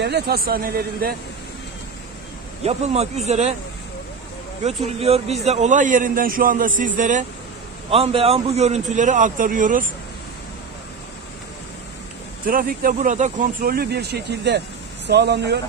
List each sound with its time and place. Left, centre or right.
0.0 s speech: right
2.6 s speech: right
4.6 s speech: right
12.4 s speech: right